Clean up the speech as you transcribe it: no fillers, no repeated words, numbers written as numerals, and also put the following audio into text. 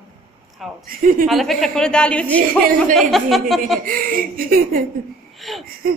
حاضر. على فكرة كل ده على اليوتيوب. الفيديو.